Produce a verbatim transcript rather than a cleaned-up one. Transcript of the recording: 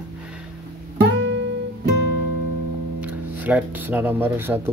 Slide senar nomor satu.